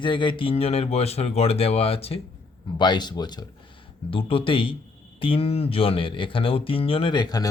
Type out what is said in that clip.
জায়গায় তিনজনের বয়সের গড় দেওয়া আছে 22 বছর। দুটোতেই তিনজনের, এখানেও তিনজনের, এখানেও।